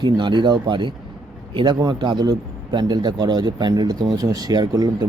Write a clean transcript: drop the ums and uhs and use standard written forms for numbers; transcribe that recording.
নারীরাও পারে, এরকম একটা আদলের প্যান্ডেলটা করা হয়েছে। প্যান্ডেলটা তোমাদের সঙ্গে শেয়ার করলাম।